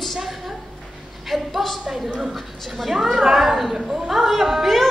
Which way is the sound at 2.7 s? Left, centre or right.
Centre.